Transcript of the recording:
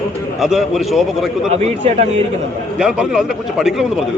അത് ഒരു ശോഭ കുറയ്ക്കുന്ന വീഴ്ചയായിട്ട് അംഗീകരിക്കുന്നുണ്ടോ? ഞാൻ പറഞ്ഞു, അതിനെക്കുറിച്ച് പഠിക്കണമെന്ന് പറഞ്ഞു.